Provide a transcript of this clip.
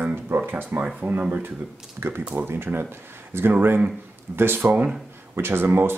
And broadcast my phone number to the good people of the internet. It's going to ring this phone, which has the most